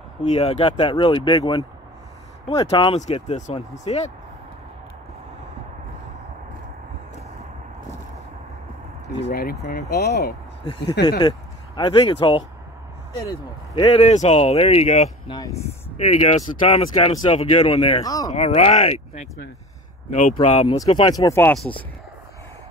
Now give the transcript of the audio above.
We got that really big one. I'm gonna let Thomas get this one. You see it? Is it right in front of? Oh! I think it's whole. It is whole. It is whole. There you go. Nice. There you go. So Thomas got himself a good one there. Oh. All right. Thanks, man. No problem. Let's go find some more fossils.